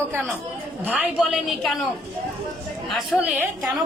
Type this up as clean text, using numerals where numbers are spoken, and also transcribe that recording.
কেন, ভাই বলেনি কেন? আসলে কেন?